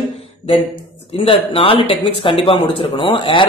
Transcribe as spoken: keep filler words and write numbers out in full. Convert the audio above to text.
தென் இந்த நாலு டெக்னிக்ஸ் கண்டிப்பா முடிச்சிருக்கணும். ஏர்.